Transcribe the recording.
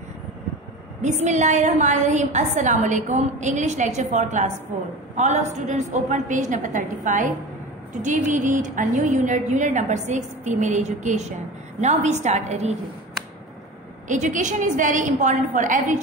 Bismillahirrahmanirrahim. Assalamu alaikum. English lecture for class 4. All of students open page number 35. Today we read a new unit, unit number 6, female education. Now we start a reading. Education is very important for every